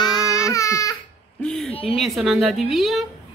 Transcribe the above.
I miei sono andati via.